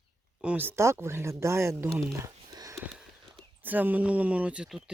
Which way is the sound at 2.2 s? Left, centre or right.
Right.